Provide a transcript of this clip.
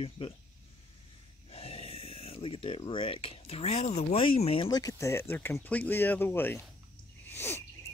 But yeah, look at that wreck. They're out of the way, man. Look at that. They're completely out of the way.